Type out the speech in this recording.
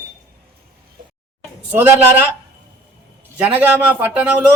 సోదరులారా, జనగామ పట్టణంలో.